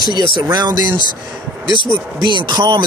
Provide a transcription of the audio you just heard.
To your surroundings. This what being calm.